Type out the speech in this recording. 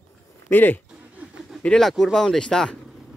Mire, mire la curva donde está.